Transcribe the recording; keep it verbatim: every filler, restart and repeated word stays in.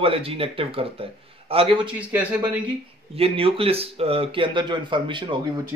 वाले gene active करता है। आगे वो चीज कैसे बनेगी, ये न्यूक्लियस के अंदर जो इंफॉर्मेशन होगी वो।